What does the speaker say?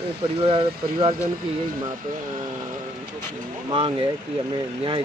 परिवारजन की यही मांग है कि हमें न्याय।